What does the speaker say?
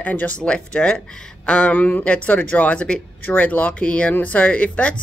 And just left it. It sort of dries a bit dreadlocky, and so if that's